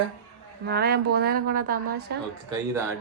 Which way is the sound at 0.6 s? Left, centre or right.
Right.